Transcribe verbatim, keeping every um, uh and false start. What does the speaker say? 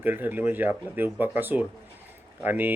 ठरली म्हणजे आपला देव बकासूर आणि.